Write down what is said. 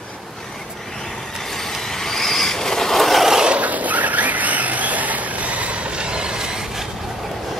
(no speech)